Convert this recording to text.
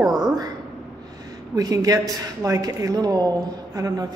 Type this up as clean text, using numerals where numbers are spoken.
Or we can get like a little, I don't know if